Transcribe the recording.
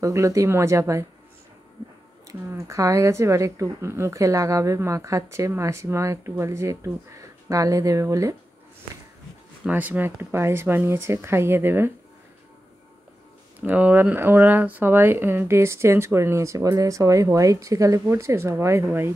ওগুলোতেই মজা পায়। খাওয়া হয়ে গেছে, এবারে একটু মুখে লাগাবে, মা খাচ্ছে, মাসিমা একটু বলে যে একটু গালে দেবে বলে, মাসিমা একটু পায়েস বানিয়েছে, খাইয়ে দেবে। ওরা সবাই ড্রেস চেঞ্জ করে নিয়েছে, বলে সবাই হোয়াইট সেখানে পড়ছে, সবাই হোয়াইট।